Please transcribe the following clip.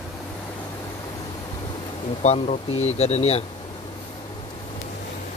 Umpan roti gardenia.